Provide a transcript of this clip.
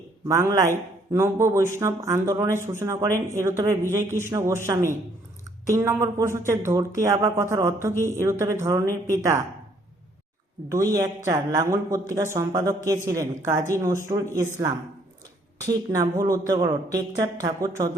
বাংলায় নব্য বৈষ্ণব আন্দোলনের সূচনা করেন? এর উত্তর হবে বিজয়কৃষ্ণ গোস্বামী। 3 নম্বর প্রশ্ন হচ্ছে, ধরতি আবা কথার অর্থ কী? এর উত্তর হবে ধরনীর পিতা। 214, লাঙল পত্রিকার সম্পাদক কে ছিলেন? কাজী নজরুল ইসলাম। ঠিক না ভুল উত্তর করো। টেকচাঁদ ঠাকুর।